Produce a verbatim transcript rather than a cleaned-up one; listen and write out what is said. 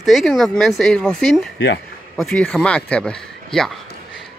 Tekening dat mensen even wel zien Ja. wat we hier gemaakt hebben. Ja.